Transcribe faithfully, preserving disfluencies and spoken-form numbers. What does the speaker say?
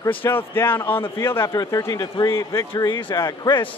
Chris Toth down on the field after a thirteen to three victories. Uh, Chris,